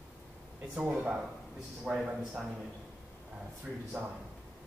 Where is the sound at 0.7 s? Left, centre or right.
Centre.